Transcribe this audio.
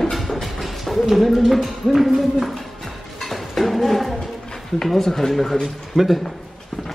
Ven, ven, ven, ven, ven, ven, ven. Vente, vamos al jardín, al jardín. Vente.